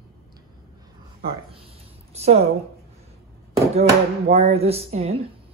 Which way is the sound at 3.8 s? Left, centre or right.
Centre.